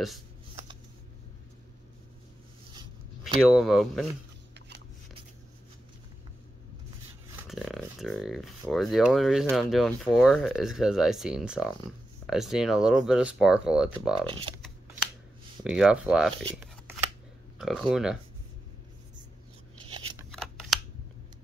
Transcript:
Just peel them open. 2, 3, 4. The only reason I'm doing 4 is because I seen something. I seen a little bit of sparkle at the bottom. We got Flaaffy. Kakuna.